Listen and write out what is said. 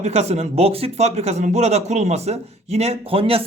Fabrikasının, boksit fabrikasının burada kurulması yine Konya.